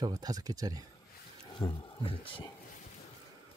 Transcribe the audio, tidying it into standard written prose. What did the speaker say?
저거 5개짜리. 응, 그렇지.